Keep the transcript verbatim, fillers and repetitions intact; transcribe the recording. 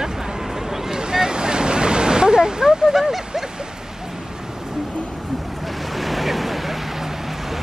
Okay, no, it's okay.